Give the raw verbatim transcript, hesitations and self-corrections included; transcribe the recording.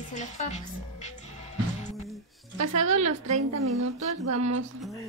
Las papas. Pasados los treinta minutos vamos.